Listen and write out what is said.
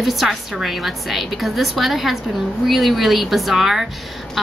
If it starts to rain, let's say, because this weather has been really, really bizarre.